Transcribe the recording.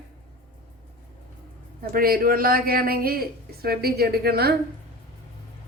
അപ്പോൾ എരിവുള്ളതൊക്കെ ആണെങ്കിൽ ശ്രദ്ധിച്ചെടുക്കണം.